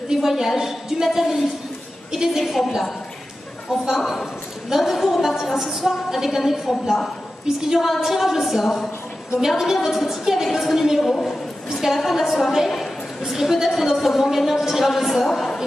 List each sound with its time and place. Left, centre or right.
0.1 s a woman's voice: centre
2.6 s a woman's voice: centre
3.9 s a woman's voice: centre
12.6 s a sound: centre
13.2 s a woman's voice: centre
15.3 s speech: centre